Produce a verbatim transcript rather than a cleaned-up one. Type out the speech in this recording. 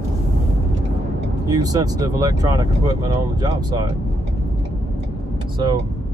use sensitive electronic equipment on the job site. So.